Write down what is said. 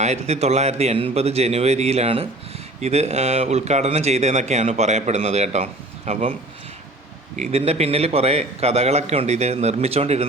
1980 ജനുവരിയിലാണ് ഇത് ഉദ്ഘാടനം ചെയ്തതെന്നൊക്കെയാണ് പറയപ്പെടുന്നത് കേട്ടോ. അപ്പം ഇതിന്റെ പിന്നിൽ കുറേ കഥകളൊക്കെ ഉണ്ട്. ഇത് നിർമ്മിച്ചുകൊണ്ടിരുന്ന.